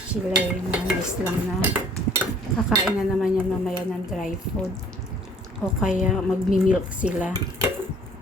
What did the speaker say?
Sila eh, nice lang na. Kakain na naman yan mamaya ng dry food. O kaya magmi-milk sila.